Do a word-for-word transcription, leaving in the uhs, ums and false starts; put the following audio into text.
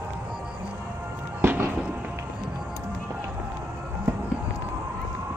(no speech)